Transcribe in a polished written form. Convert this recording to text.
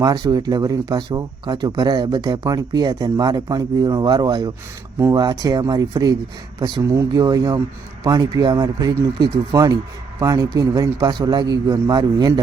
મારશું એટલે વરીને પાછો કાચો ભરાય. બધા પાણી પીયા હતા અને મારે પાણી પીવાનો વારો આવ્યો. હું આ છે અમારી ફ્રીજ. પછી હું ગયો અહીંયા પાણી પીવા, અમારી ફ્રીજનું પીધું પાણી. પાણી પીને વરીને પાછો લાગી ગયો અને મારું હેન્ડલ.